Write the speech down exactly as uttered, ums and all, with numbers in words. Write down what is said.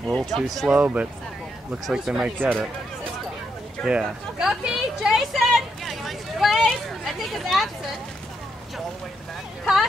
A little too slow, but looks like they might get it. Yeah. Guppy, Jason, Blaze, I think is absent.